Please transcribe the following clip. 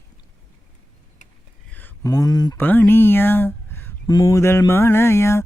முன் பனியா முதல் மழையா.